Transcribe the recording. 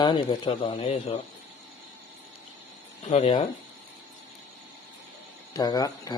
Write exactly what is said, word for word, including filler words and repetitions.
နေပဲထွက်သွားလဲဆိုတော့အဲ့တော့ဒီကဒါကဒါ။